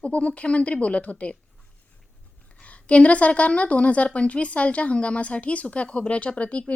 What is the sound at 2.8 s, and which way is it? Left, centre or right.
Speech, left.